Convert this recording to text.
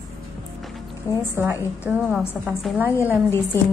Oke, setelah itu langsung kasih lagi lem di sini.